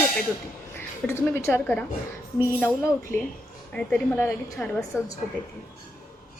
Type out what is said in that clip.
झोप येत होती. म्हणजे तुम्ही विचार करा, मी 9ला उठली आणि तरी मला लगेच 4 वाजता झोप येते.